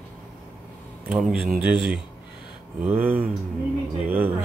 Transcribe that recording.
I'm getting dizzy. Whoa.